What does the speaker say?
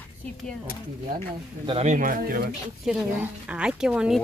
Sí, piedra. Obsidiana. De la misma, quiero ver. Quiero ver. Ay, qué bonito.